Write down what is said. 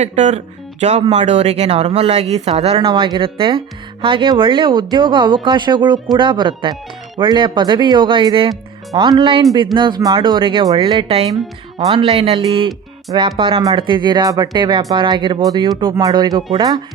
Sector job ಮಾಡೋರಿಗೆ normal ಆಗಿ ಸಾಧಾರಣವಾಗಿರುತ್ತೆ. ಹಾಗೆ ಒಳ್ಳೆಯ ಉದ್ಯೋಗ ಅವಕಾಶಗಳು ಕೂಡ ಬರುತ್ತೆ. ಒಳ್ಳೆಯ ಪದವಿ ಯೋಗ ಇದೆ. ಆನ್ಲೈನ್ ಬಿಸ್ನೆಸ್ ಮಾಡೋರಿಗೆ ಒಳ್ಳೆ ಟೈಮ್. ಆನ್ಲೈನಲ್ಲಿ ವ್ಯಾಪಾರ ಮಾಡ್ತಿದ್ದೀರಾ, ಬಟ್ಟೆ ವ್ಯಾಪಾರ ಆಗಿರ್ಬೋದು, ಯೂಟ್ಯೂಬ್ ಮಾಡೋರಿಗೂ ಕೂಡ.